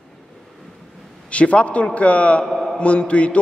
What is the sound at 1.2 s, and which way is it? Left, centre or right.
A man's voice, left.